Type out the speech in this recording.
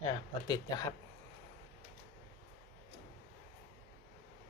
พอติดนะครับ